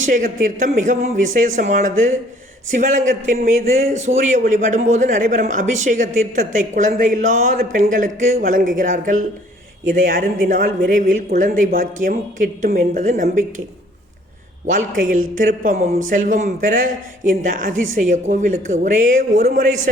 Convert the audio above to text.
அபிஷேக தீர்த்தம் மிகவும் விசேஷமானது. சிவலிங்கத்தின் மீது சூரிய ஒளி படும்போது நடைபெறும் அபிஷேக தீர்த்தத்தை குழந்தை இல்லாத பெண்களுக்கு வழங்குகிறார்கள். இதை அருந்தினால் விரைவில் குழந்தை பாக்கியம் கிட்டும் என்பது நம்பிக்கை. வாழ்க்கையில் திருப்பமும் செல்வமும் பெற இந்த அதிசய கோவிலுக்கு ஒரே ஒரு முறை.